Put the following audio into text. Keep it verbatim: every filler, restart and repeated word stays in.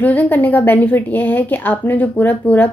Closing करने का benefit ये है कि आपने जो पूरा पूरा।